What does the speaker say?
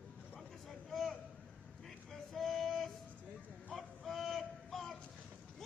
From the center, three paces, outward march.